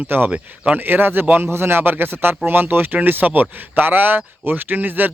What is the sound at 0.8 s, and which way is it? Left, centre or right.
Speech, right.